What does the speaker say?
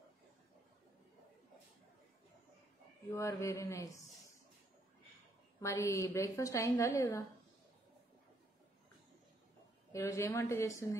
You are very nice. మరి breakfast అయిందా లేదా? ఈరోజు ఏమంట చేస్తుంది?